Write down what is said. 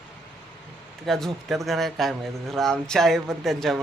ते काय झोपत्यात का नाही काय माहीत, खरं आमची आई पण त्यांच्या.